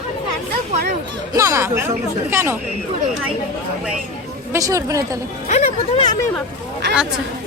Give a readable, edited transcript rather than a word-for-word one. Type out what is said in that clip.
না না, কেন বেশি উঠবে না তাহলে? না, প্রথমে আমি। আচ্ছা।